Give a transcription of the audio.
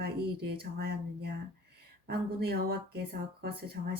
이 일을 정하였느냐? 만군의 여호와께서 그것을 정하셨.